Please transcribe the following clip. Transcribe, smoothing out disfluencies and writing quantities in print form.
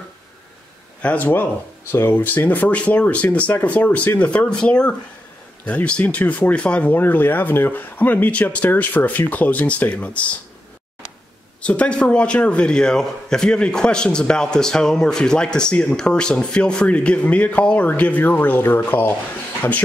As well. So we've seen the first floor, we've seen the second floor, we've seen the third floor. Now you've seen 245 Warnerly Avenue. I'm going to meet you upstairs for a few closing statements. So thanks for watching our video. If you have any questions about this home or if you'd like to see it in person, feel free to give me a call or give your realtor a call. I'm sure